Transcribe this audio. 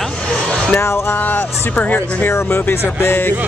Now, superhero movies are big.